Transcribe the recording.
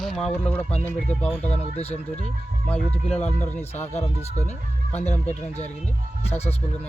మా ఊర్లో కూడా పందెం పెడితే బాగుంటుందనే ఉద్దేశంతో మా యూత్ పిల్లలందరినీ సహకారం తీసుకొని పందెం పెట్టడం జరిగింది. సక్సెస్ఫుల్గా.